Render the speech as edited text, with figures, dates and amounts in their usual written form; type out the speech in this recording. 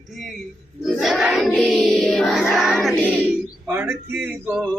तुझ कंठी मज अंगठी. आणखी.